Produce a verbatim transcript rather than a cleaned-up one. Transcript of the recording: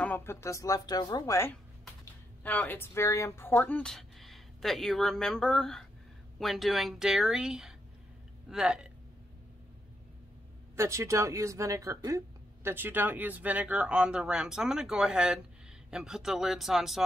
I'm gonna put this leftover away. Now it's very important that you remember when doing dairy that that you don't use vinegar, oop, that you don't use vinegar on the rim. So I'm gonna go ahead and put the lids on so